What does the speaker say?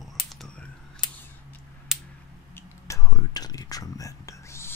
Of those. Totally tremendous.